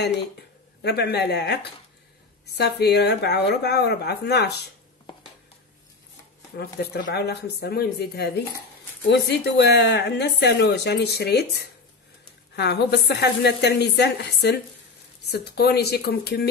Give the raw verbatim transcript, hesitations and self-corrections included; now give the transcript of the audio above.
ثاني ربع ملاعق، صافي ربعة وربعة وربعة اثناش، ما درت ربعة ولا خمسة. المهم زيد هذه ونزيد عندنا السانوج راني شريت، ها هو. بصح البنات الميزان أحسن، صدقوني يجيكم كمية.